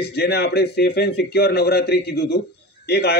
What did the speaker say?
જેને આપણે safe and secure Navratri કીધું હતું, એક.